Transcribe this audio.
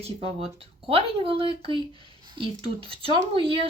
Типа, от корінь великий, і тут в цьому є.